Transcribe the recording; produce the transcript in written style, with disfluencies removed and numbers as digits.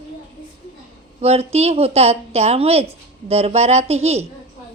वरती होतात, त्यामुळेच दरबारातही.